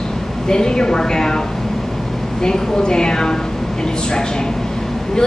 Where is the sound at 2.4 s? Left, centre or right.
Left.